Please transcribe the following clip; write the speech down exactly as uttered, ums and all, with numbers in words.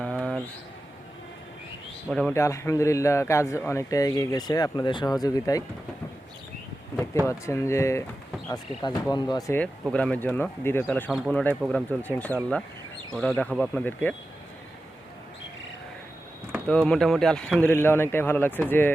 আর মোটামুটি আলহামদুলিল্লাহ কাজ অনেকটা এগিয়ে গেছে আপনাদের সহযোগিতায়। দেখতে পাচ্ছেন যে আজকে কাজ বন্ধ আছে প্রোগ্রামের জন্য, দ্বিতীয়তলা সম্পূর্ণটাই প্রোগ্রাম চলছে ইনশাআল্লাহ, ওটাও দেখাবো আপনাদেরকে। তো মোটামুটি আলহামদুলিল্লাহ অনেকটাই ভালো লাগছে যে।